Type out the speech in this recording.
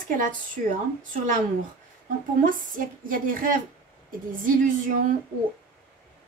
Qu'il y a là-dessus, hein, sur l'amour. Donc pour moi, il y a des rêves et des illusions ou